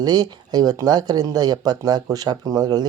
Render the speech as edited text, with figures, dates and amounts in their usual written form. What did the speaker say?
54ರಿಂದ 74 shopping ಮಾಲ್ಗಳಲ್ಲಿ.